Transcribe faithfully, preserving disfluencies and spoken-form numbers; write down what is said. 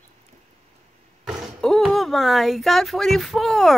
Oh my God, forty-four.